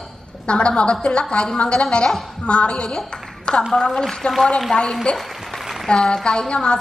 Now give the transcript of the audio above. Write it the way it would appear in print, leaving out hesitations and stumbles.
നമ്മുടെ മുഖത്തുള്ള കരിമംഗലം വരെ മാറിയൊരു സംഭവങ്ങൾ ഇഷ്ടംപോലെ ഉണ്ടായിട്ടുണ്ട്. കഴിഞ്ഞ മാസം.